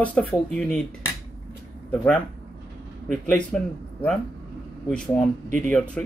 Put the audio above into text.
First of all, you need the RAM, replacement RAM, which one DDR3.